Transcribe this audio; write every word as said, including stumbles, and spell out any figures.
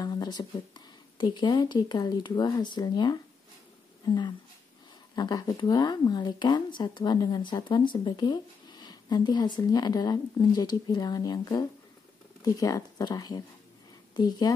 Tersebut. tiga dikali dua hasilnya enam. Langkah kedua, mengalihkan satuan dengan satuan sebagai nanti hasilnya adalah menjadi bilangan yang ketiga atau terakhir. tiga.